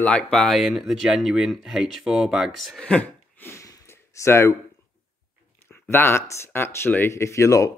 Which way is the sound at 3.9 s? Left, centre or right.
Left.